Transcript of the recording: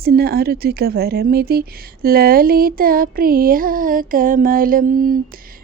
అరుతిక వరమిది లలిత ప్రియ కమలం.